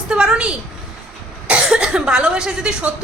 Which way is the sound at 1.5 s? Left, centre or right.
Centre.